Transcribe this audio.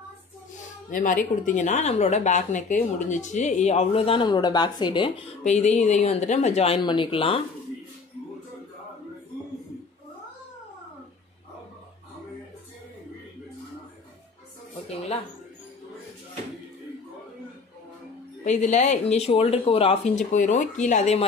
இதே மாதிரி கொடுத்தீங்கன்னா நம்மளோட பேக் நெக்கு முடிஞ்சிச்சு. அவ்வளோதான் நம்மளோட பேக் சைடு. இப்போ இதையும் இதையும் வந்துட்டு நம்ம ஜாயின் பண்ணிக்கலாம். ஓகேங்களா? இப்போ இதில் இங்கே ஷோல்டருக்கு ஒரு 1/2 இன்ச்சு போயிடும், கீழே அதே மாதிரி.